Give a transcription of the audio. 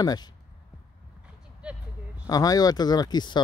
Nemes? Aha, jó, hát azon a kis szar.